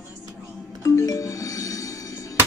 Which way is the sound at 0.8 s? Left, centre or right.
Left.